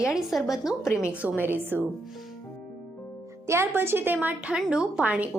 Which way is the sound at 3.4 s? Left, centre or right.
Right.